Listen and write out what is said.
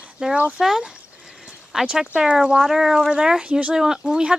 They're all fed. I check their water over there. Usually when we have